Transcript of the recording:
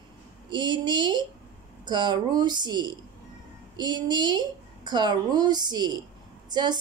Ini kerusi. Ini kerusi. 这。